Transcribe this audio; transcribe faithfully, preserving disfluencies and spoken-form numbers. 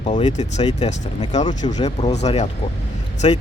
Палити цей тестер, не кажучи вже про зарядку. Цей